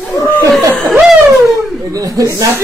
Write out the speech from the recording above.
Not.